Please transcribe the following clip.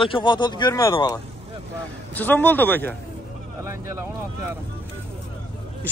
Ko'p vaqt oldi, ko'rmadim hali. Necha so'm bo'ldi bu aka? Alangala 16,5.